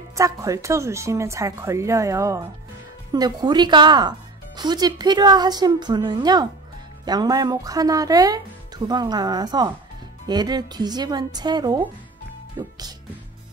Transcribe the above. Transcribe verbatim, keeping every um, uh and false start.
살짝 걸쳐주시면 잘 걸려요. 근데 고리가 굳이 필요하신 분은요, 양말목 하나를 두 번 감아서 얘를 뒤집은 채로 이렇게.